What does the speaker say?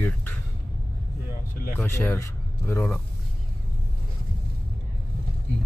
Gate का शहर Verona.